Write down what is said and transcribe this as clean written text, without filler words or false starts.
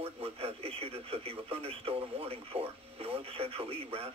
Fort Worth has issued a severe thunderstorm warning for north central Erath.